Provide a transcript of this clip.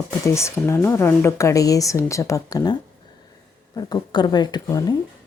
పప్పు తీసుకున్నాను, రెండు కడిగేసి ఉంచ పక్కన. ఇప్పుడు కుక్కర్ పెట్టుకొని.